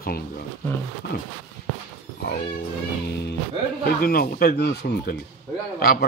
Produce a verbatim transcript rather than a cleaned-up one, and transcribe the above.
ସମୁଦ୍ର। ହଁ, ଆଉ ସେଇଦିନ ଗୋଟେ ଦିନ ଶୁଣିଥିଲି, ତାପରେ।